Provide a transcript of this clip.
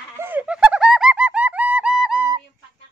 Ayusin mo yung pagka.